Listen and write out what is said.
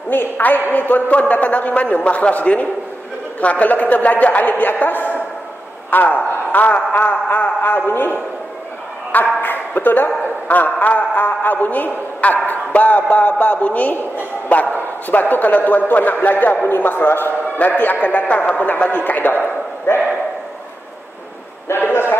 Ni aib ni tuan-tuan datang dari mana makhraj dia ni? Ha, kalau kita belajar alif di atas, A, A, A, A, A bunyi ak. Betul tak? A, A, A, A bunyi ak. Ba, ba, ba bunyi bak. Sebab tu kalau tuan-tuan nak belajar bunyi makhraj, nanti akan datang hampa nak bagi kaedah. Dah? Nak dengar sekarang?